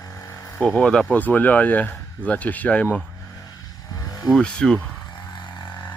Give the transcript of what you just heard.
Погода дозволяє, зачищаємо усю.